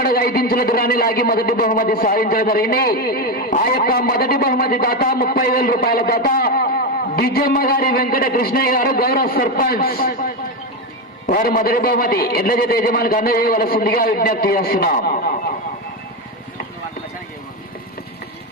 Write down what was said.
5 ఇంచుల దూరాన్ని లాగి మొదటి బహుమతి సాధించడం జరిగింది. ఆ యొక్క మొదటి బహుమతి దాత 30,000 రూపాయల దాత బిజ్జమ్మ గారి వెంకట కృష్ణయ్య గారు, గౌరవ సర్పంచ్ వారు మొదటి బహుమతి ఎడ్ల చేత యజమానికి అందజేయవలసిందిగా విజ్ఞప్తి చేస్తున్నాం.